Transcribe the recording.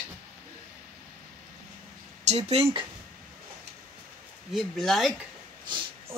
T pink, ये black.